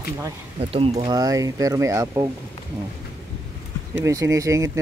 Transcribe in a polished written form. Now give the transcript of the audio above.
Laki. Itong buhay, pero may apog. Oh. Diba, sinisingit.